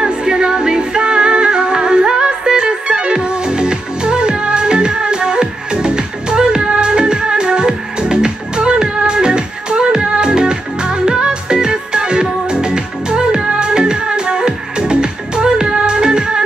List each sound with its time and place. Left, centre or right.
0.0 s music: centre